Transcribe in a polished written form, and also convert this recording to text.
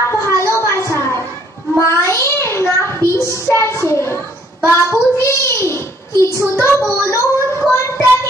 ভালোবাসায়, মায়ের না বিশ্বাসে? বাবুজি, কিছু তো বলুন। কোনটা?